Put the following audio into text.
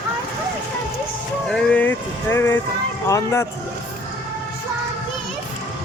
Arkadaşlar biz şu an Evet, anlat. Şu an biz